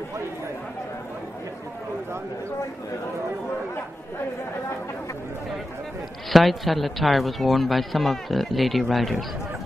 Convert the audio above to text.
Sidesaddle attire was worn by some of the lady riders.